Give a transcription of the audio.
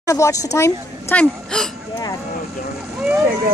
I've watched the time. Time. Yeah.